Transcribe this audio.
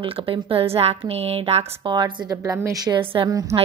உங்களுக்கு pimples, acne, dark spots, blemishes,